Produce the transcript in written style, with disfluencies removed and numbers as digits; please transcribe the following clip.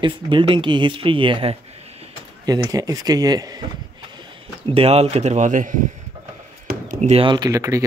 इस बिल्डिंग की हिस्ट्री ये है, ये देखें इसके ये दयाल के दरवाज़े, दयाल की लकड़ी के।